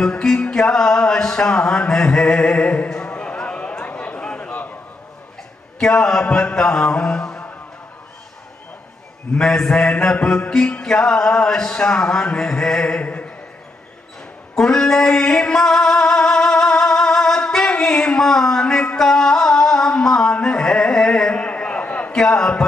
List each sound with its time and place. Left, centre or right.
0.0 s music: centre
4.5 s a sound: left
5.8 s music: centre
9.3 s music: centre
14.5 s music: centre
22.1 s music: centre